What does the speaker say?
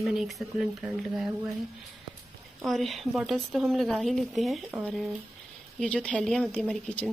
मैंने एक succulent plant लगाया हुआ है। और बॉटल्स तो हम लगा ही लेते हैं, और ये जो थैलियाँ होती है हमारी किचन।